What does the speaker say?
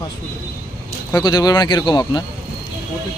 ক্ষয়ক্ষতির পরিমাণ কীরকম আপনার?